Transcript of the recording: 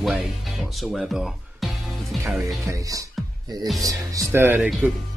Way whatsoever with the carrier case. It is sturdy, good.